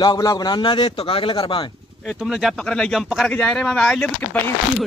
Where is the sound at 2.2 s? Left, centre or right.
Centre.